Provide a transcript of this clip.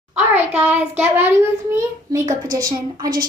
Alright guys, get ready with me, makeup edition. I just